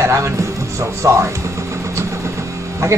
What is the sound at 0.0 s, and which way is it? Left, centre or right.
Speech, right.